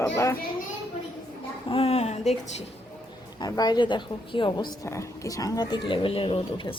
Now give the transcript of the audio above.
বাবা, হ্যাঁ দেখছি। আর বাইরে দেখো কি অবস্থা, কি সাংঘাতিক লেভেলের রোদ উঠেছে।